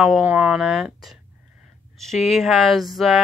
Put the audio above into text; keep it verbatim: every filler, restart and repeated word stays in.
Owl on it. She has that.